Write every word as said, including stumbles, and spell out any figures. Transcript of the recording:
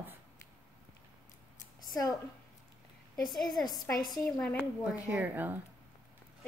So, this is a spicy lemon warhead. Look here, Ella.